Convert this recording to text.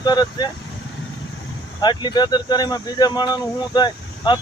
જ છે. આટલી બેદરકારીમાં બીજા માણસનું શું થાય? આ.